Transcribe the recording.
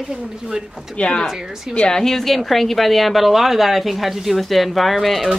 He would put his ears. He was like, Yeah, he was getting cranky by the end, but a lot of that I think had to do with the environment. It was